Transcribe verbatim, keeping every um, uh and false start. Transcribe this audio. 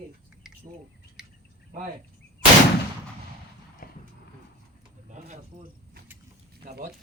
Two. Fire. Tapos. Labot.